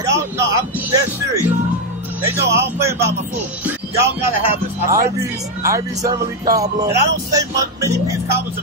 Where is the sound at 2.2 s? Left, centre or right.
Centre.